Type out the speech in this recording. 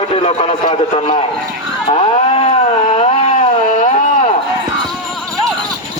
పోటీలో కొనసాగుతున్నాయి.